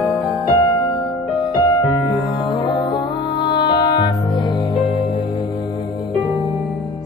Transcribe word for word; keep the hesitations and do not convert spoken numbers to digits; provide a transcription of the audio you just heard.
Your face.